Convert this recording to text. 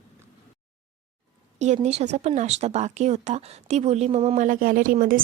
यज्ञेशाचा पण नाश्ता बाकी होता. ती बोलली, मम्मा, मला गॅलरीमध्ये.